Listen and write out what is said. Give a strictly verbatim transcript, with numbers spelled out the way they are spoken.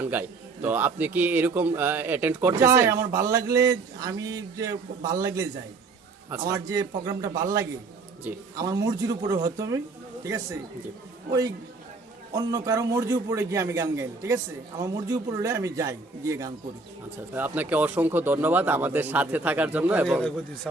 গায়, তো আপনি কি এরকম অ্যাটেন্ড করতেছেন? যাই, আমার ভাল লাগলে, আমি যে ভাল লাগলে যাই। আচ্ছা। আমার যে প্রোগ্রামটা ভাল লাগে, জি আমার মর্জির উপরে হতো আমি, ঠিক আছে, জি। ওই অন্য কারো মর্জির উপরে গিয়ে আমি গান গাই, ঠিক আছে, আমার মর্জির উপরে হলে আমি যাই, গিয়ে গান করি। আচ্ছা, আপনাকে অসংখ্য ধন্যবাদ আমাদের সাথে থাকার জন্য এবং।